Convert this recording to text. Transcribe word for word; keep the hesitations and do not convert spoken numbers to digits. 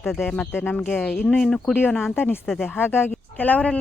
ಮತ್ತು ನಮಗೆ ಇನ್ನೂ ಇನ್ನೂ ಕುಡಿಯೋಣ ಅಂತ ಅನಿಸ್ತದೆ. ಹಾಗಾಗಿ ಕೆಲವರೆಲ್ಲ.